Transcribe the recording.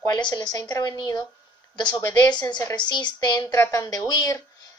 Cuales se les ha intervenido desobedecen, se resisten, tratan de huir.